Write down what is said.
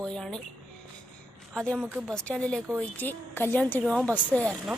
പോയാണ്. ആദ്യം നമുക്ക് ബസ് സ്റ്റാൻഡിലേക്ക് പോയിട്ട് കല്യാണത്തിന് പോകാൻ ബസ് കയറണം.